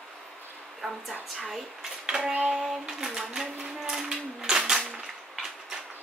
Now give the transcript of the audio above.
พี่ออมจะใช้แปรงหัวแน่นๆ